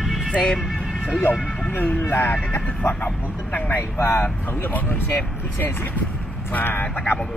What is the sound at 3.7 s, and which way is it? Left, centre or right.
Speech, left.